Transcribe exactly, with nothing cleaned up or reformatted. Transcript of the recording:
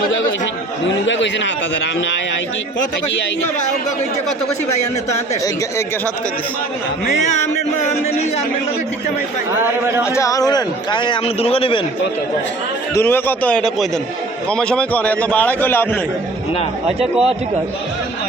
দুনুকা কইছেন, দুনুকা কইছেন সাত হাজার। আপনি I I কি কত আই কি আই কি? কত কইছি ভাই, আনে তো আনতে এক এক সাত করে দিস. মেয়ে আমনের আমনে নি আমনের লগে কিটা মাই পাই। আচ্ছা, আর শুনেন, কাই আপনি দুনুকা নেবেন? দুনুকা কত এটা কই দেন, কমায় সময় কন, এত বাড়াই কইলে লাভ নাই। না। আচ্ছা, ক ঠিক আছে।